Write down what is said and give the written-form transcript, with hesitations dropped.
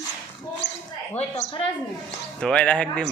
હોય તો ખરા જ ને. ધોવાઈ રાખે.